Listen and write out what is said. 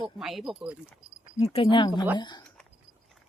วกไหมพวกเปิด มันก็ย่างหั่นแหละ